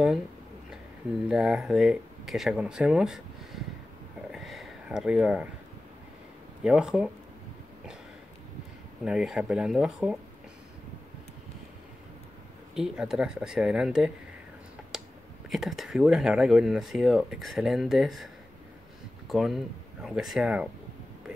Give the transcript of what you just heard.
Son las de que ya conocemos, arriba y abajo, una vieja pelando abajo y atrás hacia adelante. Estas figuras la verdad que hubieran sido excelentes con, aunque sea.